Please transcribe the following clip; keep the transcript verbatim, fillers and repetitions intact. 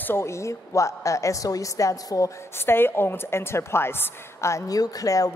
S O E, what uh, S O E stands for State-Owned Enterprise, uh, nuclear.